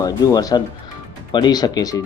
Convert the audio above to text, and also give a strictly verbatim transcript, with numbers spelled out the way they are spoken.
હજુ વરસાદ પડી શકે છે.